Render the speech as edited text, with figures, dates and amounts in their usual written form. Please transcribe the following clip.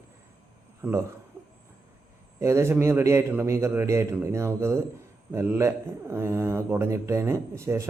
കണ്ടോ, ഏകദേശം മീൻ റെഡി ആയിട്ടുണ്ട്, മീൻ കറി റെഡി ആയിട്ടുണ്ട്. ഇനി നമുക്കത് മെല്ലെ കുടഞ്ഞിട്ടതിന് ശേഷം.